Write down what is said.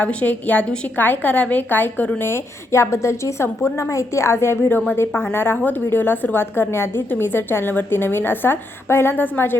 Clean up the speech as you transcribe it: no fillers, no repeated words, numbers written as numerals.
या दिवशी काय करावे, काय करू नये याबद्दलची संपूर्ण माहिती आज या व्हिडिओमध्ये पाहणार आहोत. व्हिडिओला सुरुवात करण्याआधी तुम्ही जर चॅनलवरती नवीन असाल, पहिल्यांदाच माझे